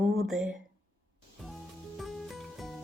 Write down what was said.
Люди.